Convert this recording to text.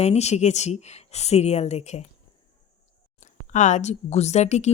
শিখেছি সিরিয়াল দেখে। আজ গুজরাটি।